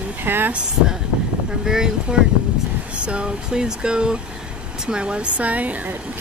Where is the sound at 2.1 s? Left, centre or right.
Centre.